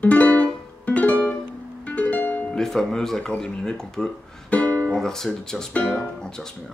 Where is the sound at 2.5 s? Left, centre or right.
Centre.